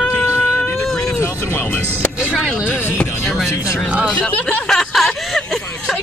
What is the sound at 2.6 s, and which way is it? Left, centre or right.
Speech, left.